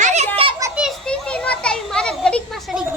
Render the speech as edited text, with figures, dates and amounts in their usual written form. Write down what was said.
મારે ક્યાં બધી સ્થિતિ નહોતી આવી, મારે ઘડીકમાં સડી ગઈ.